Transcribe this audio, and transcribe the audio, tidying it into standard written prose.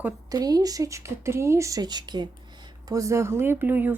От трішечки, трішечки позаглиблюю.